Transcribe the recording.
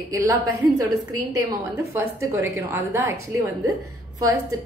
எல்லா பேரண்ட்ஸோட ஸ்க்ரீன் டைமை வந்து ஃபர்ஸ்ட் குறைக்கணும். அதுதான் ஆக்சுவலி வந்து ஃபர்ஸ்ட்.